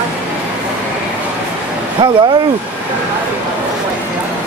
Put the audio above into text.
Hello.